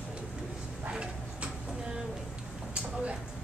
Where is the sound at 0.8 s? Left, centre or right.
Right.